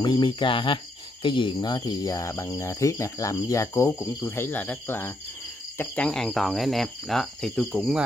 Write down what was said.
Mimica ha. Cái viền nó thì bằng thiết nè, làm gia cố cũng tôi thấy là rất là chắc chắn an toàn đấy anh em. Đó thì tôi cũng